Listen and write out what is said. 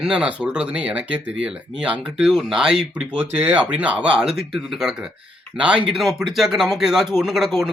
என்ன நான் சொல்றதுன்னு எனக்கே தெரியல. நீ அங்கிட்டு ஒரு நாய் இப்படி போச்சே அப்படின்னு அவ அழுதுகிட்டு கிடக்குற. நான் இங்கிட்டு நம்ம பிடிச்சாக்க நமக்கு ஏதாச்சும் ஒண்ணு கிடக்க ஒண்ணு.